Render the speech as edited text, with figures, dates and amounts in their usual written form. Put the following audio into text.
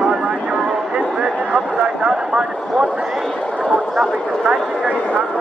Inverted upside down at -1 degree before snapping to 90 degrees.